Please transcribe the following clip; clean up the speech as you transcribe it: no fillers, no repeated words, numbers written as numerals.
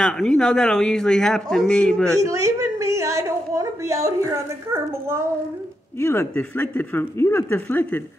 And you know that don't usually happen to me, but... You be leaving me. I don't want to be out here on the curb alone. You look deflected. You look deflected.